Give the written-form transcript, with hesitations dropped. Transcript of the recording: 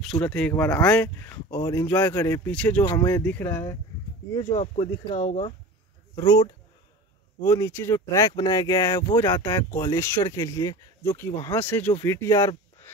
खूबसूरत है, एक बार आएँ और एंजॉय करें। पीछे जो हमें दिख रहा है, ये जो आपको दिख रहा होगा रोड, वो नीचे जो ट्रैक बनाया गया है वो जाता है कॉलेश्वर के लिए, जो कि वहाँ से जो VTR।